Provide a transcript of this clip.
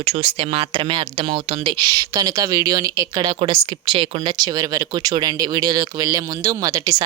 చూస్తే మాత్రమే అర్థమవుతుంది. కనుక వీడియోని ఎక్కడా కూడా స్కిప్ చేయకుండా చివరి వరకు చూడండి. వీడియోలోకి వెళ్ళే ముందు మొదటిసారి